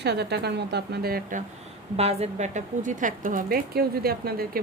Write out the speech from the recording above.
হাজার টাকার মতো আপনাদের একটা বাজেট বা একটা পুঁজি থাকতে হবে। কেউ যদি আপনাদেরকে